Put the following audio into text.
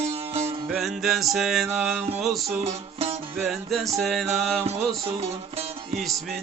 Benden selam olsun, benden selam olsun. İsmin.